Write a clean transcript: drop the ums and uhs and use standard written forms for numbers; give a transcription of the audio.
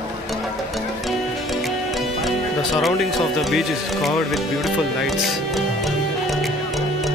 The surroundings of the beach is covered with beautiful lights.